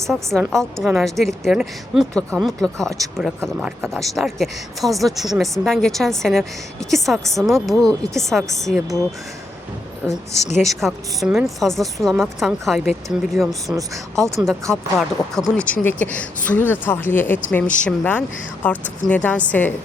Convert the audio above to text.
Saksıların alt drenaj deliklerini mutlaka mutlaka açık bırakalım arkadaşlar ki fazla çürümesin. Ben geçen sene iki saksıyı bu leş kaktüsümün fazla sulamaktan kaybettim biliyor musunuz? Altında kap vardı. O kabın içindeki suyu da tahliye etmemişim ben. Artık nedense.